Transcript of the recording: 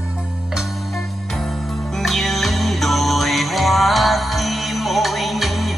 Những đồi hoa sim ôi những.